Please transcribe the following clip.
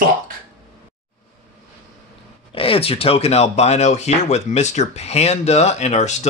Fuck. Hey, it's your token albino here with Mr. Panda and our